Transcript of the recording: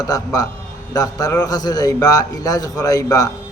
থাকবা, ডাক্তারের কাছে যাইবা, ইলাজ করাইবা।